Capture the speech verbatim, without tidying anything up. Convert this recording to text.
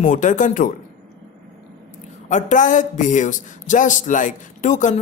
Motor control. A triac behaves just like two